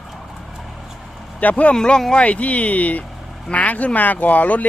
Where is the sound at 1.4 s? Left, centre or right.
Left.